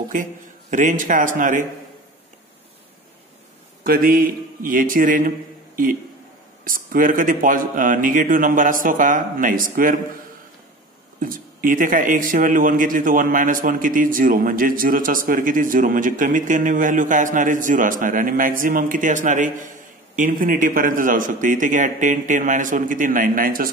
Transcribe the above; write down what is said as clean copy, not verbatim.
Okay, range काय असणार आहे? कधी याची रेंज, स्क्वेअर कधी निगेटिव्ह नंबर असतो का? नाही. स्क्वेअर इथे काय, एक्सची व्हॅल्यू वन घेतली तर one minus one किती? झिरो. म्हणजे झिरोचा स्क्वेअर किती? झिरो. म्हणजे कमीत कमी व्हॅल्यू काय असणार आहे? झिरो असणार आहे. आणि मॅक्झिमम किती असणार आहे? इन्फिनिटी पर्यंत जाऊ शकते. इथे काय, 10, 10 मायनस वन किती? नाईन. नाईनचा.